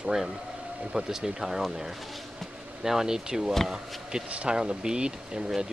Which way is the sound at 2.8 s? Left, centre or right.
Centre.